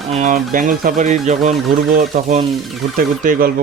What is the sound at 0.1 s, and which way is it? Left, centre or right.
A man's voice, right.